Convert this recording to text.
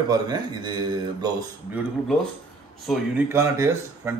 பாருங்க, இது blouse, beautiful blouse. So யூனிக்கான டேஸ்ட்.